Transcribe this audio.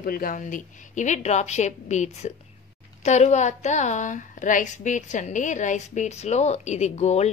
గా ఉంది. ఇవి drop shape beads. తరువాత రైస్ బీడ్స్ అండి. రైస్ బీడ్స్లో ఇది గోల్డ్.